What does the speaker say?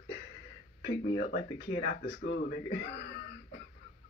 Pick me up like the kid after school, nigga.